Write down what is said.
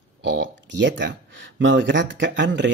O dieta, malgrat que en